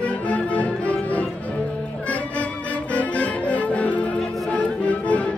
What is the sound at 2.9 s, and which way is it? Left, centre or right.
Music, left.